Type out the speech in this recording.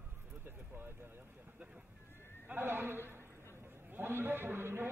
L'autre, elle va pouvoir rien faire. Alors, on y va pour le numéro.